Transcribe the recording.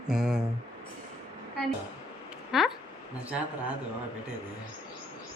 కానీ నా చేత రాదు పెట్టేది.